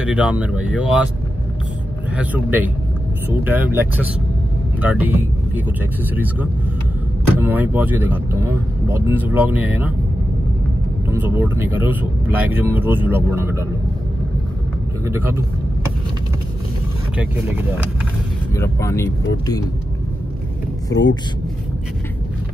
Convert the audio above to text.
श्री राम मेरे भाई, आज है suit day. Suit है लेक्सस गाड़ी की कुछ एक्सेसरीज का, तो मैं वहीं पहुंच के दिखाता हूँ। बहुत दिन से व्लॉग नहीं आया ना, तुम सपोर्ट नहीं कर रहे हो लाइक जो मैं रोज़ व्लॉग बना के डालो। ठीक है, दिखा दूँ क्या क्या लेके जा रहा हूँ। मेरा पानी, प्रोटीन, फ्रूट्स।